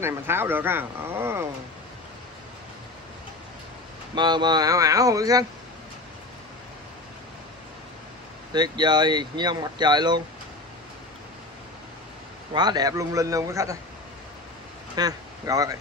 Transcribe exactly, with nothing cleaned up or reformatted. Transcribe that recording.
Này mình tháo được ha. Đó. Mờ mờ ảo ảo không quý khách. Tuyệt vời như ông mặt trời luôn. Quá đẹp lung linh luôn quý khách ơi. Ha, rồi.